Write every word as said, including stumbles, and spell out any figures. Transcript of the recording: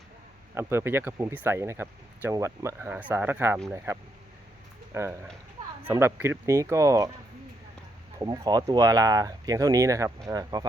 อำเภอพยัคฆภูมิพิสัยนะครับ จังหวัดมหาสารคามนะครับ อ่า สำหรับคลิปนี้ก็ ผมขอตัวลาเพียงเท่านี้นะครับอาขอฝาก